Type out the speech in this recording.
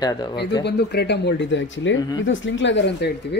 ಇದು ಬಂದು Creta mould ಇದು ಆಕ್ಚುಲಿ. ಇದು ಸ್ಲಿಂಕ್ ಲೆದರ್ ಅಂತ ಹೇಳ್ತೀವಿ.